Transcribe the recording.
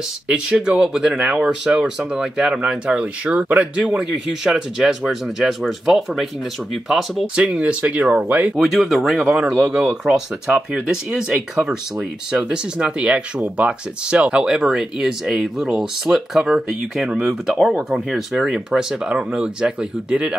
It should go up within an hour or so or something like that. I'm not entirely sure. But I do want to give a huge shout out to Jazwares and the Jazwares Vault for making this review possible, sending this figure our way. But we do have the Ring of Honor logo across the top here. This is a cover sleeve, so this is not the actual box itself. However, it is a little slip cover that you can remove, but the artwork on here is very impressive. I don't know exactly who did it.